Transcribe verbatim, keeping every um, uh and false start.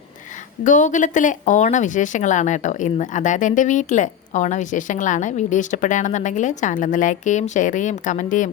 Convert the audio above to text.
ഗോകുലത്തിലെ ഓണവിശേഷങ്ങളാണ് കേട്ടോ ഇന്ന്. അതായത് എന്റെ വീട്ടിലെ ഓണവിശേഷങ്ങളാണ്. വീഡിയോ ഇഷ്ടപ്പെടുകയാണെന്നുണ്ടെങ്കിൽ ചാനലൊന്ന് ലൈക്ക് ചെയ്യും, ഷെയർ ചെയ്യും, കമൻറ്റ് ചെയ്യും.